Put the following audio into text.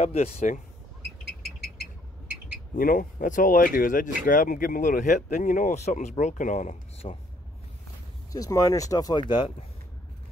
This thing. You know, that's all I do is I just grab them, give them a little hit, then you know if something's broken on them. So, just minor stuff like that.